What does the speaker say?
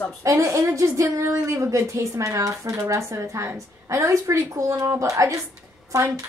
And it just didn't really leave a good taste in my mouth for the rest of the times. I know he's pretty cool and all, but I just find